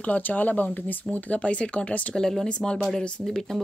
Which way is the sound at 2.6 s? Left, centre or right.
Centre.